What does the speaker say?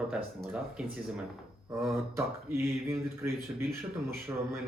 Протестимо, да? В кінці зими. Так, і він відкриється більше, тому що ми.